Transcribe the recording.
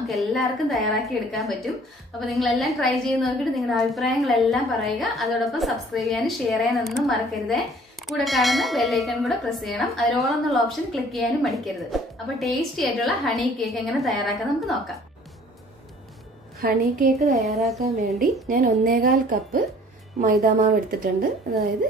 നമുക്ക് എല്ലാവർക്കും തയ്യാറാക്കി എടുക്കാൻ പറ്റും. അപ്പോൾ നിങ്ങളെല്ലാം ട്രൈ ചെയ്ത് നോക്കിയിട്ട് നിങ്ങളുടെ അഭിപ്രായങ്ങളെല്ലാം പറയുക. അതോടൊപ്പം സബ്സ്ക്രൈബ് ചെയ്യാനും ഷെയർ ചെയ്യാനൊന്നും മറക്കരുതേ. കൂടെ കാണുന്ന ബെല്ലൈക്കൺ കൂടെ പ്രസ് ചെയ്യണം. അതിലോളെന്നുള്ള ഓപ്ഷൻ ക്ലിക്ക് ചെയ്യാനും മടിക്കരുത്. അപ്പോൾ ടേസ്റ്റി ആയിട്ടുള്ള ഹണി കേക്ക് എങ്ങനെ തയ്യാറാക്കാൻ നമുക്ക് നോക്കാം. ഹണി കേക്ക് തയ്യാറാക്കാൻ വേണ്ടി ഞാൻ 1.25 കപ്പ് മൈദാമാവ് എടുത്തിട്ടുണ്ട്. അതായത്